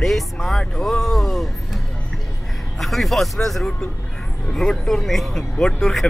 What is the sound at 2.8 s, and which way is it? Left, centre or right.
Speech, centre.